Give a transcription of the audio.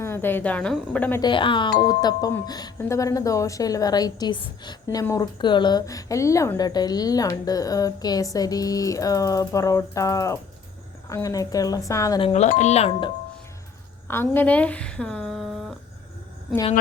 ഇതാണ് ഇവിടെ മറ്റേ ഊത്തപ്പം, എന്താ പറയുക, ദോശയിൽ വെറൈറ്റീസ്, പിന്നെ മുറുക്കുകൾ എല്ലാം ഉണ്ട് കേട്ടോ, എല്ലാം ഉണ്ട്. കേസരി, പൊറോട്ട, അങ്ങനെയൊക്കെയുള്ള സാധനങ്ങൾ എല്ലാം ഉണ്ട്. അങ്ങനെ ഞങ്ങൾ.